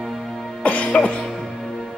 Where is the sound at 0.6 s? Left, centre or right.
Left.